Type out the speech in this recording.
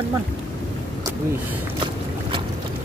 Teman. Wih.